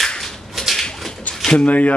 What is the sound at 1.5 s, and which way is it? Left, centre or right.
Speech, left.